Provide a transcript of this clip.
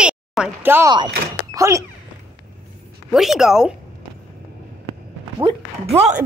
Oh my god. Holy. Where'd he go? What? Bro.